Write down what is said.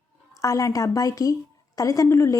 అలాంటి అబ్బాయికి తల్లిదండ్రులు.